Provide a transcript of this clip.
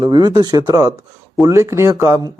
विविध क्षेत्रात उल्लेखनीय काम.